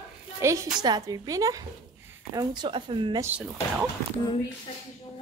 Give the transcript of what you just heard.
Eefje staat weer binnen. En we moeten zo even mesten nog wel.